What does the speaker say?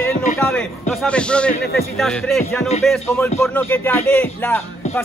Él no cabe, lo sabes, brother, necesitas tres. Ya no ves como el porno que te haré la.